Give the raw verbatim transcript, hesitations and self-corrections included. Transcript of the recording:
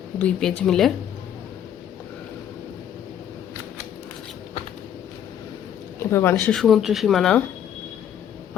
দুই পেজ মিলে। এবার বাংলাদেশের সমুদ্র সীমানা।